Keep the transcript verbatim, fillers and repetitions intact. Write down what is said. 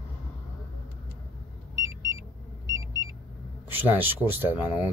Kuchlanishni ko'rsatadi. Mana.